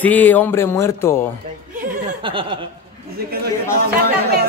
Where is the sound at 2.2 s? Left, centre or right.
Centre.